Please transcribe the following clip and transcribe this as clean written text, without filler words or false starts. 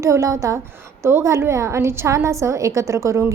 ठेवला होता तो घालूया आणि छान असं एकत्र करून.